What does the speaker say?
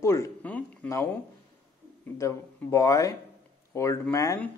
Pulled. Now the boy, old man.